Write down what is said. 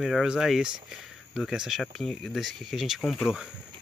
Melhor usar esse do que essa chapinha desse aqui que a gente comprou.